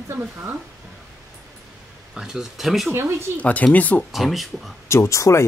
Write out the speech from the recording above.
这么长啊，就是甜蜜素。甜味剂啊，甜蜜素，甜蜜素啊，酒出来。